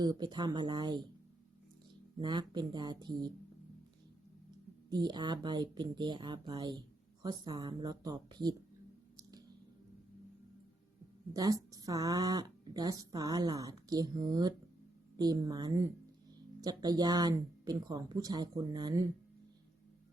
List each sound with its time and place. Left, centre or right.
0.0 s speech: centre
2.1 s speech: centre
4.9 s speech: centre
11.3 s speech: centre